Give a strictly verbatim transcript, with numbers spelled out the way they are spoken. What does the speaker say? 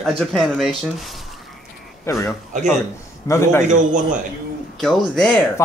A Japanimation. There we go. Again, okay. Nothing you only go one way. You go there.